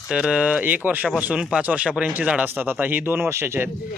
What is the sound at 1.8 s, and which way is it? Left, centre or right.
Speech, right.